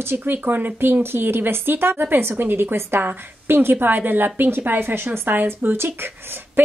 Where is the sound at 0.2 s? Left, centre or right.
Right.